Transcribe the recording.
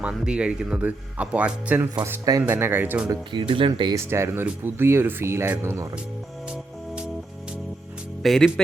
മന്തി കഴിക്കുന്നത്. അപ്പോൾ അച്ഛനും ഫസ്റ്റ് ടൈം തന്നെ കഴിച്ചുകൊണ്ട് കിടിലൻ ടേസ്റ്റ് ആയിരുന്നു, ഒരു പുതിയൊരു ഫീലായിരുന്നു എന്ന് പറഞ്ഞു. പെരി.